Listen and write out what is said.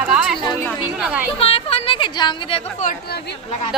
तुम्हारे फोन में खिंच जाऊंगी, देखो फोटो अभी।